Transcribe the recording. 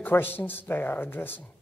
Questions they are addressing.